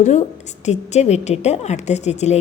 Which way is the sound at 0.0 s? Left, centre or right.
Left.